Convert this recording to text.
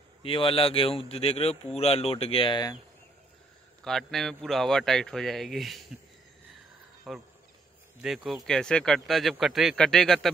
ये वाला गेहूं जो देख रहे हो पूरा लोट गया है, काटने में पूरा हवा टाइट हो जाएगी। और देखो कैसे कटता है, जब कटेगा तब।